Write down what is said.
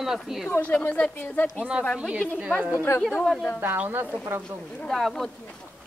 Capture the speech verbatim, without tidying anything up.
У нас есть. Тоже мы запи- записываем. Вы Есть, деле- вас э, делегировали. Да, у нас управдом есть. Да, вот.